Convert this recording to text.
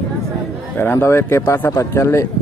Esperando a ver qué pasa para echarle.